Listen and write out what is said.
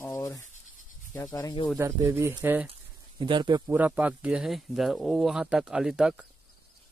और क्या करेंगे, उधर पे भी है, इधर पे पूरा पक गया है, इधर वो वहाँ तक अली तक।